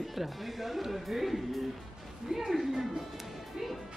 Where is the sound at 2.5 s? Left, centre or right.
Centre.